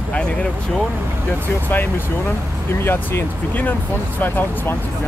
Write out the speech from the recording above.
Eine Reduktion der CO2-Emissionen im Jahrzehnt, beginnend von 2020.